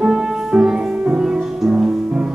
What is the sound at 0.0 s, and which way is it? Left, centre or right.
Music, centre.